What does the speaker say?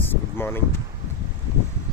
Good morning.